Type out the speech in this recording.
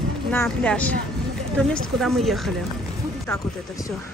На пляж. То место, куда мы ехали. Вот так вот это все.